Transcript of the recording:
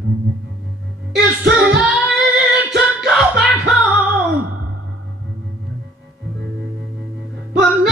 It's too late to go back home. But